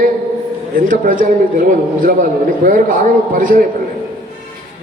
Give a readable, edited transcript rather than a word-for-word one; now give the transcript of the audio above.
ఎంత ప్రచారం మీకు తెలియదు. హుజూరాబాద్లో నేను పోయే వరకు ఆగమ పరిచయం అయిపోయింది.